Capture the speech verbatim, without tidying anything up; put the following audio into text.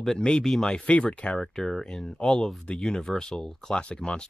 Bit may be my favorite character in all of the Universal classic monster.